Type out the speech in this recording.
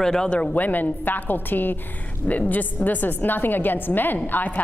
Other women faculty. Just this is nothing against men. I've had.